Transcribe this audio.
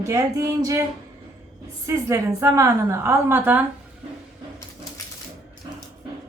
Geldiğince sizlerin zamanını almadan.